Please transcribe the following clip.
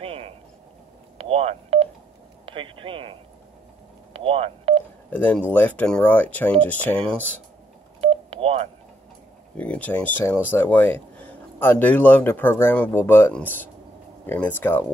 1, 15, 1. And then left and right changes channels. 1. You can change channels that way. I do love the programmable buttons. And it's got